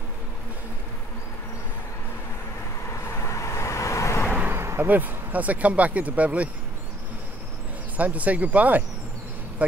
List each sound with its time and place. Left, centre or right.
2.9 s vehicle: left
4.6 s a sound: right
4.8 s speech: right
8.0 s speech: right